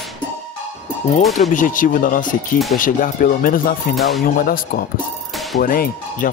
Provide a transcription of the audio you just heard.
Um outro objetivo da nossa equipe é chegar pelo menos na final em uma das Copas. Porém, já